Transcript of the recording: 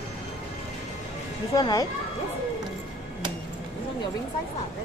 This one, right? Yes. This one your ring size lah.